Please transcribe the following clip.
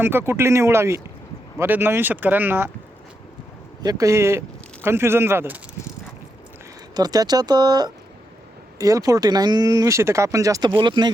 नेमकं कुठली निवडावी, बरेच नवीन शेतकऱ्यांना एक हे कन्फ्युजन राहतं. तर त्याच्यात L49 विषयी तर का आपण जास्त बोलत नाही.